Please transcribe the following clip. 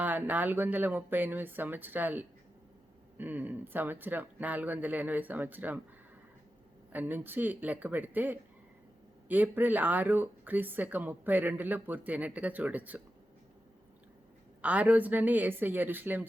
438 సంవత్సరం 480 సంవత్సరం నుంచి లెక్క పెడితే ఏప్రిల్ 6 క్రీస్తు శకం 32లో పూర్తయినట్టుగా చూడొచ్చు. ఆ రోజుననే యేసయ్య యెరూషలేం.